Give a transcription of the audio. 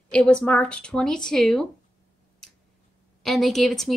It was marked 22, and they gave it to me